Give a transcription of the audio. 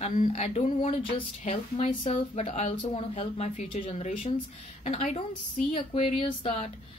And I don't want to just help myself, but I also want to help my future generations. And I don't see, Aquarius, that